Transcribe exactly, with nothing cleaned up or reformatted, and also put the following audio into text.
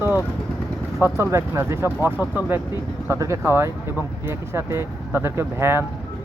সচ্ছল ব্যক্তি না, যেসব অসচ্ছল ব্যক্তি তাদেরকে খাওয়ায় এবং একই সাথে তাদেরকে ভ্যান।